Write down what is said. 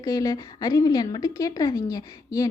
கையில் அறிவில்லையான்னு மட்டும் கேட்டுறாதீங்க. ஏன்?